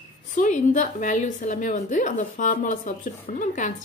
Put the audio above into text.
So இந்த values எல்லாமே வந்து அந்த ஃபார்முலா சப்ஸ்டியூட் பண்ணால் நமக்கு ஆன்சர்.